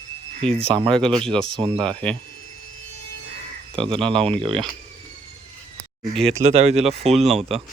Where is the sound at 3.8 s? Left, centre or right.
Right.